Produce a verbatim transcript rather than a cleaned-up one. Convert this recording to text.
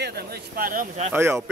Da noite paramos já. Aí, ó.